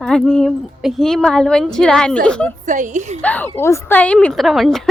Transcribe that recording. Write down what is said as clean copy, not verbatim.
आणि ही मालवणची राणी. उत्साही. उस्ताई मित्रमंडळ.